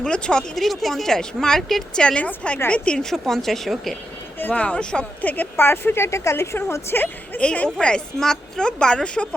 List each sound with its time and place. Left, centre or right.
0.0 s speech: centre
0.5 s speech: centre
2.0 s a woman's voice: left
3.1 s speech: centre
4.5 s a woman's voice: left
5.2 s speech: left
5.5 s speech: left
6.6 s a woman's voice: left
7.3 s a woman's voice: left